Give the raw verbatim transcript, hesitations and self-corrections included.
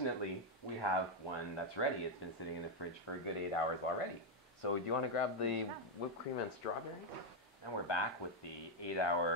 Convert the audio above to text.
Fortunately, we have one that's ready. It's been sitting in the fridge for a good eight hours already. So do you want to grab the whipped cream and strawberries? And we're back with the eight hour.